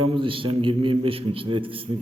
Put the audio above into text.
Yapacağımız işlem 20-25 gün içinde etkisini